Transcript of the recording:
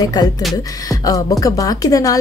ಕಲ್ತುಂಡು. ಬೊಕ್ಕ ಬಾಕಿದ.